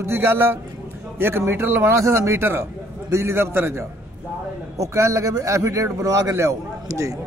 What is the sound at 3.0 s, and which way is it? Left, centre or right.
Speech, right.